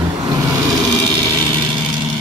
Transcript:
(no speech)